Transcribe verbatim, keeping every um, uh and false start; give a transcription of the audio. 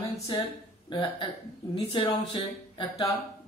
গার্মেন্টসের নিচের অংশে একটা।